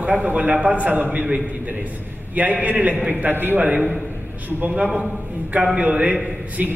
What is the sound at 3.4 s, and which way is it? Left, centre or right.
Speech, right.